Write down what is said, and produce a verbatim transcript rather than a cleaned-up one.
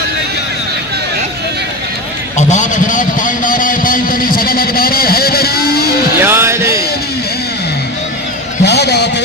अवाम हज़रात पांच नारा पांच तनी सवा लख नारा हैदरी। या अली। क्या बात है।